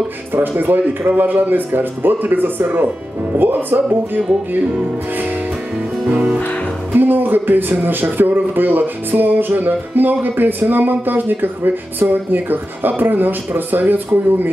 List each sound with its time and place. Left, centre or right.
0.3 s speech: right
6.0 s music: right
6.9 s speech: right